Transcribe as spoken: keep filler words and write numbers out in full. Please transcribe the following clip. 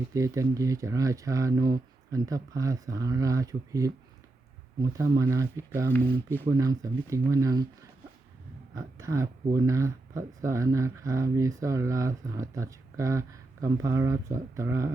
เต caññe ca rājāno gandhabbā saha rājubhi, modamānā abhikkāmuṃ bhikkhūnaṃ samitiṃ vanaṃ. Athāgū nābhasā nāgā vesālā sahatacchakā, kambalassatarā.